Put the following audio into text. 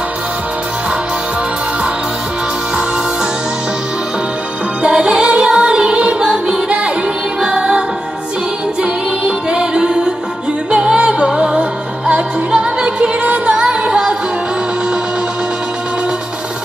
誰よりも未来を信じてる。夢を諦めきれないはず。